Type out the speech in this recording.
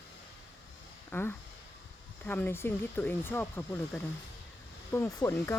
อะ ทำในสิ่งที่ตัวเองชอบค่ะ ผู้ใดก็ได้ เบิ่งฝนก็